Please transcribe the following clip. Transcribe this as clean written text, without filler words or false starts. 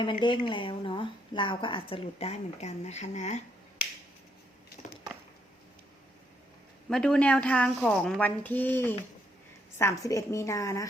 มันเด้งแล้วเนาะลาวก็อาจจะหลุดได้เหมือนกันนะคะนะ มาดูแนวทางของวันที่ 31 มีนานะ